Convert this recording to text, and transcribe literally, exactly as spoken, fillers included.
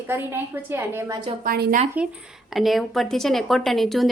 કરી નાખ્યું છે અને એમાં જો પાણી નાખી અને ઉપરથી છે ને કોટનની ચૂંદડી.